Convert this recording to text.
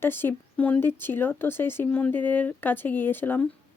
একটা শিব মন্দির ছিল, তো সেই শিব মন্দিরের কাছে গিয়েছিলাম।